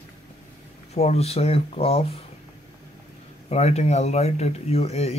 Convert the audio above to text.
For the sake of writing, I'll write it UAE.